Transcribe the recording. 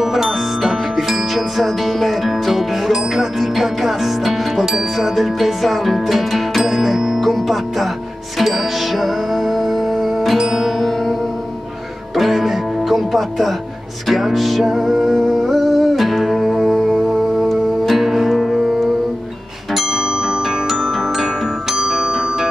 Sovrasta, efficienza di netto, burocratica casta, potenza del pesante, preme, compatta, schiaccia. Preme, compatta, schiaccia.